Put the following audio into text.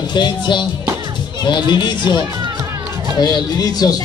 Partenza e all'inizio.